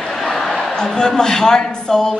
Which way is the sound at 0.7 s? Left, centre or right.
Centre.